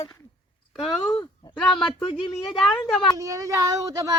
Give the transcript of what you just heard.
કહું પેલા મથુજી ની જાવ ને તમારે ની જાવ હું તમારે.